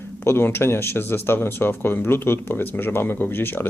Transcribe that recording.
Podłączenia się z zestawem słuchawkowym Bluetooth, powiedzmy, że mamy go gdzieś, ale